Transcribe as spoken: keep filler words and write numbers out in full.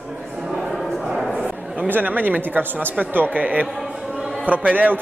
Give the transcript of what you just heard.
Non bisogna mai dimenticarsi un aspetto che è propedeutico.